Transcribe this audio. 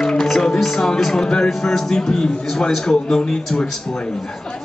So this song is from the very first EP. This one is called No Need to Explain.